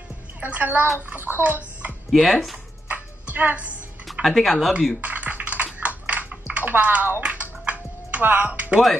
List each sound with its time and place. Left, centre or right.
0.4 s a woman's voice: right
2.0 s speech: centre
2.9 s music: right
4.1 s speech: centre
5.0 s typing: right
8.5 s a woman's voice: right